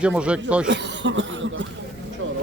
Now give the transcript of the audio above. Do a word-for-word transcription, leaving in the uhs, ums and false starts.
Może ktoś.